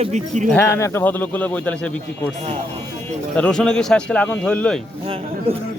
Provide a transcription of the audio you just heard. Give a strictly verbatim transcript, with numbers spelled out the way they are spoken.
বিক্রি। হ্যাঁ, আমি একটা ভদ্রলোক করলে পঁয়তাল্লিশে বিক্রি করছি। তা রসুনে কি শেষকালে আগুন ধরলই? হ্যাঁ।